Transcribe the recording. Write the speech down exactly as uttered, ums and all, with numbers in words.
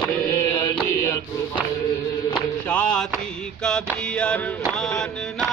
अली अकबर। शादी का भी अरमान।